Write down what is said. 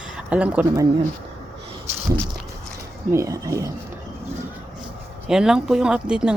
Alam ko naman yun. May, ayan. Yan lang po yung update ng